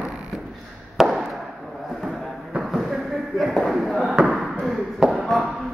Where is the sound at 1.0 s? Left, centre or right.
Centre.